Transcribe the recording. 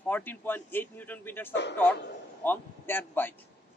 14.8 Newton meters of torque on that bike.